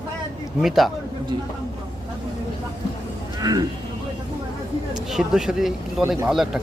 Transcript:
মিতা। জি। সিদ্ধেশ্বরী কিন্তু অনেক ভালো একটা।